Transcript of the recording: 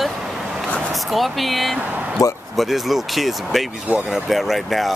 Scorpion. But there's little kids and babies walking up there right now.